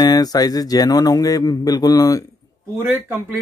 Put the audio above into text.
Sizes genuine होंगे बिल्कुल। पूरे कंप्लीट।